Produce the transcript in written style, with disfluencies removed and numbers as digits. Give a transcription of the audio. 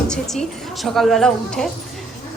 মুছেছি সকালবেলা উঠে।